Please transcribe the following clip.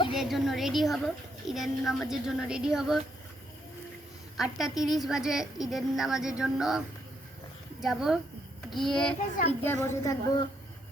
ঈদের জন্য রেডি হব, ঈদের নামাজের জন্য রেডি হব। 8:30 বাজে ঈদের নামাজের জন্য যাব, গিয়ে ঈদগায় বসে থাকবো।